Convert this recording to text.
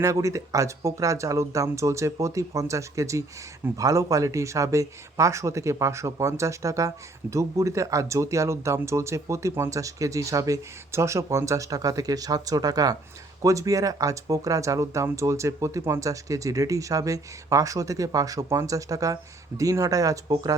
ময়নাগুড়িতে আজ পোখরাজ আলুর দাম চলছে প্রতি 50 কেজি ভালো কোয়ালিটি হিসাবে 500 থেকে 550 টাকা। ধূপগুড়িতে আজ জ্যোতি আলুর দাম চলছে প্রতি 50 কেজি হিসাবে 650 টাকা থেকে 700 টাকা। কোচবিহারে আজ পোখরাজ আলুর দাম চলছে প্রতি 50 কেজি রেডি হিসাবে 500 থেকে 550 টাকা। দিনহাটায় আজ পোখরাজ।